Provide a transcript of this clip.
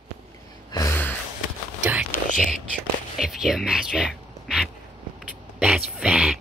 That's it. If you mess with my best friend.